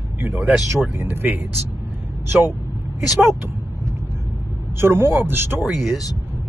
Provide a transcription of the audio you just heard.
You know, that's shortly in the feds. So he smoked them. So the moral of the story is,